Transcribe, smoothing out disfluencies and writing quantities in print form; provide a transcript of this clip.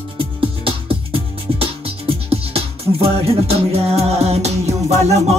വാഴണം തമിഴാ നീയും വലമോ.